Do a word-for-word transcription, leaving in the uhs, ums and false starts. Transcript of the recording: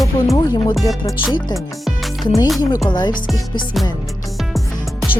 Пропонуємо для прочитання книги миколаївських письменників.